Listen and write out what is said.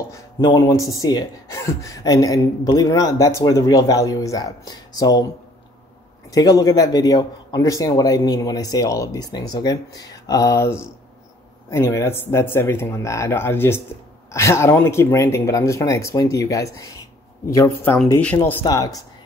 No one wants to see it. And believe it or not, that's where the real value is at. So take a look at that video, understand what I mean when I say all of these things, okay? Anyway, that's everything on that. I don't want to keep ranting, but I'm just trying to explain to you guys your foundational stocks.